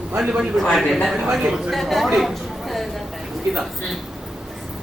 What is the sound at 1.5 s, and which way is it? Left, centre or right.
Speech, centre.